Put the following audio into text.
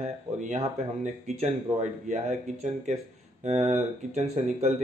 है और यहाँ पे हमने किचन प्रोवाइड किया है। किचन से निकलते।